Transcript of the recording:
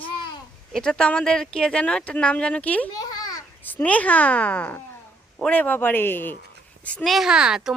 এটা তো আমাদের কে জানো, এটার নাম জানো কি? স্নেহা। ওরে বাবারে, স্নেহা।